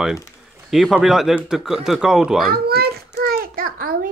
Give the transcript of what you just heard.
You probably like the gold one. I want to play the orange.